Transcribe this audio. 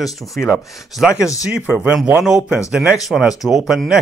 To fill up. It's like a zipper. When one opens, the next one has to open next.